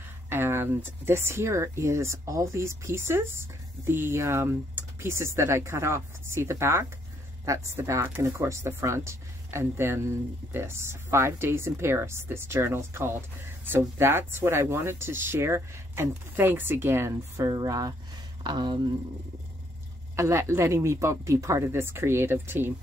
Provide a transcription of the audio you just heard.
And this here is all these pieces, the pieces that I cut off. See the back? That's the back, and of course the front. And then this, 5 Days in Paris, this journal's called. So that's what I wanted to share. And thanks again for letting me be part of this creative team.